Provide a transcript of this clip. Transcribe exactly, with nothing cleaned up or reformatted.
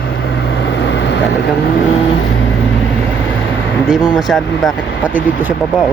Talagang hindi mo masabi bakit pati dito sa baba, oh.